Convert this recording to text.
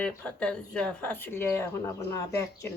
Patatese, fasulyeye, buna buna bekçi.